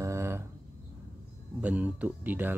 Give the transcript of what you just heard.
bentuk di dalam.